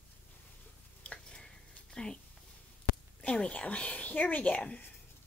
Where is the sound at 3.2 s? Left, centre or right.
Left.